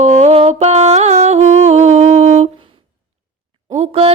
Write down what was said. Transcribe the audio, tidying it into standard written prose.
पाहू.